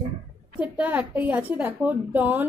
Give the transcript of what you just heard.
সেটটা একটাই আছে, দেখো ডন।